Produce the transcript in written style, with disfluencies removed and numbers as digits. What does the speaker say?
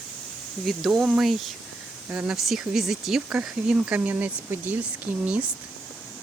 Відомий на всіх візитівках він Кам'янець-Подільський міст.